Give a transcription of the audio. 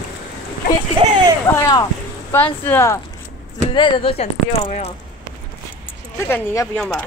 哎呦，烦死了，纸类的都想丢，有没有？这个你应该不用吧？